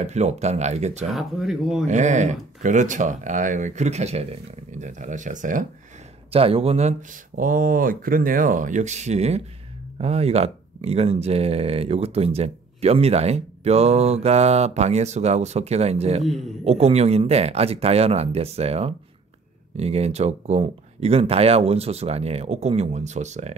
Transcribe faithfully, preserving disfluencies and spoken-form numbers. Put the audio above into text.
필요 없다는 거 알겠죠? 다 버리고 예, 요거만. 그렇죠. 아유, 그렇게 하셔야 되는 거예요. 이제 잘하셨어요. 자, 요거는 어, 그렇네요. 역시 아, 이거 이건 이제 요것도 이제 뼈입니다. 뼈가 방해수하고 석회가 이제 옥공룡인데 아직 다이아는 안 됐어요. 이게 조금 이건 다이아 원소스가 아니에요. 옥공룡 원소스예요.